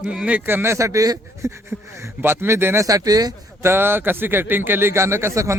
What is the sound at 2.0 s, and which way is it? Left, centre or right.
Speech, right.